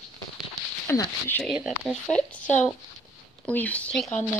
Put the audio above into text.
I'm not going to show you that first part, so we take on the